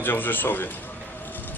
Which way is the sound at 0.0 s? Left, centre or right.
Left.